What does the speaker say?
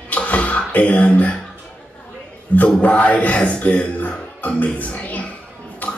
And the ride has been amazing.